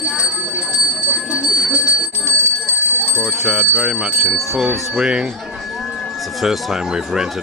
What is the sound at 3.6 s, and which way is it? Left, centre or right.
Speech, right.